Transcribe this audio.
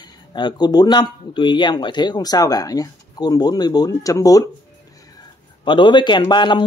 Côn 45, tùy em gọi thế không sao cả nhé. Côn 44.4. Và đối với kèn 350.